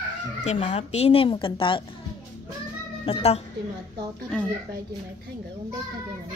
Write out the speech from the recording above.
Chị mà bí này một cần tợ là tao. Chị mà to thật chị bay chị mà thay người ôn đấy thay chị mà.